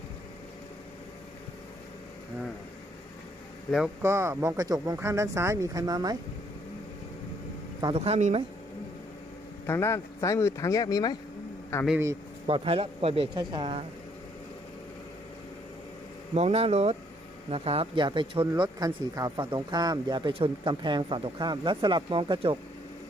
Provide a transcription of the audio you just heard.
แล้วก็มองกระจกมองข้างด้านซ้ายมีใครมาไหม ฝั่งตรงข้ามมีไหม ทางด้านซ้ายมือทางแยกมีไหม ไม่มีปลอดภัยแล้วปล่อยเบรกช้าๆ มองหน้ารถนะครับ อย่าไปชนรถคันสีขาวฝั่งตรงข้าม อย่าไปชนกำแพงฝั่งตรงข้าม แล้วสลับมองกระจก